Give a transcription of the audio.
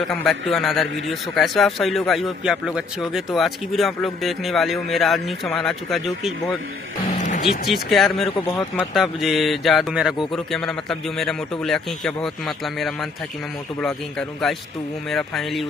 Welcome back to another video. So कैसे हो आप सभी लोग, I hope कि आप लोग अच्छे होंगे। तो आज की वीडियो आप लोग देखने वाले हो, मेरा आज न्यू सामान आ चुका है जो कि बहुत जिस चीज़ के यार मेरे को बहुत मतलब ज़्यादा मेरा गोप्रो कैमरा मतलब जो मेरा मोटो ब्लॉगिंग का बहुत मतलब मेरा मन था कि मैं मोटो ब्लॉगिंग करूँ गाइस, तो वो मेरा फाइनली।